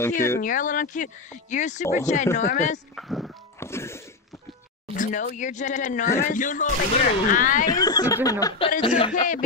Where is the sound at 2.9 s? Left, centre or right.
Centre.